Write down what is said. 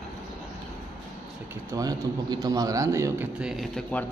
Aquí este baño está un poquito más grande. Yo creo que este cuarto.